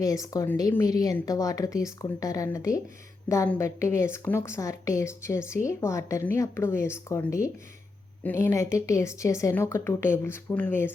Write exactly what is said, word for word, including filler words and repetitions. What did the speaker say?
వేసుకోండి. మీరు ఎంత వాటర్ తీసుకుంటారన్నది దాన్ని బట్టి వేసుకుని ఒకసారి టేస్ట్ చేసి వాటర్ని అప్పుడు వేసుకోండి. నేనైతే టేస్ట్ చేశాను, ఒక టూ టేబుల్ స్పూన్లు వేసి.